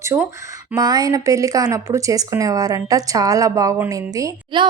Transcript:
మా ఆయన పెళ్లి కానప్పుడు చేసుకునేవారంట, చాలా బాగుండింది. ఇలా.